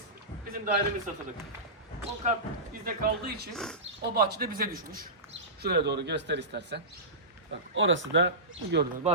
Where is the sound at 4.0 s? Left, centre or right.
Right.